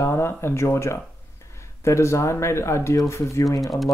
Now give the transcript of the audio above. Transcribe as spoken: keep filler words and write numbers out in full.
Ghana and Georgia. Their design made it ideal for viewing on.